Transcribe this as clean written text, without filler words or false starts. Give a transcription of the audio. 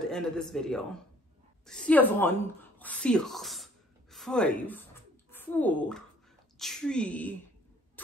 The end of this video. 7, 6, 5, 4, 3,